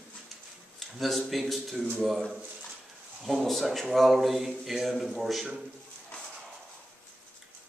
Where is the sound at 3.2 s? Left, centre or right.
Centre.